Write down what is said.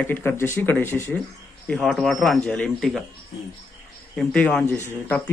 Packet cut చేసి ఇక్కడ వేసేసి ఈ hot water on చేయాలి. ఎంటీగా ఆన్ చేసి టప్.